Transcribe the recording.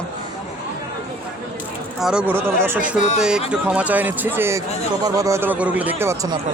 আরও গরু। তবে দর্শক, শুরুতে একটু ক্ষমা চাই নিচ্ছি যে প্রপারভাবে হয়তো বা গরুগুলো দেখতে পাচ্ছেন আপনারা।